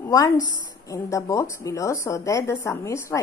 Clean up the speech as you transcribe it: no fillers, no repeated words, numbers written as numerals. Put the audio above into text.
Ones in the box below so that the sum is right.